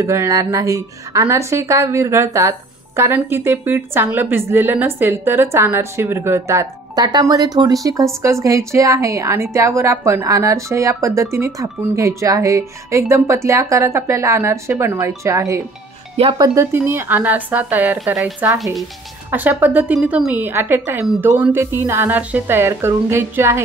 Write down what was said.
विरघळणार नाही. अनारसे का विरघळतात? कारण की ते पीठ चांगलं भिजलेलं नसेल तरच अनारसे विरघळतात. ताटामध्ये थोडीशी खसखस घ्यायची आहे आणि त्यावर आपण अनारसे या पद्धतीने थापून घ्यायचे आहे. एकदम पतल्या आकारात आपल्याला अनारसे बनवायचे आहे. या पद्धतीने अनारसा तयार करायचा आहे. अशा पद्धतीने तुम्ही at a time 2 ते 3 अनारसे तयार करून घ्यायचे आहे.